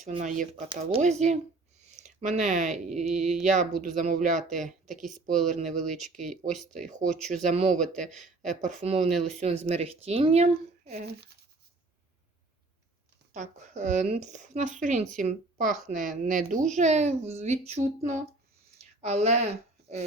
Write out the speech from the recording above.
Вона є в каталозі. Я буду замовляти такий спойлер невеличкий. Ось хочу замовити парфумований лосьйон з мерехтінням. Так, на сторінці пахне не дуже відчутно, але